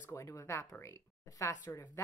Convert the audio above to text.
Is going to evaporate. The faster it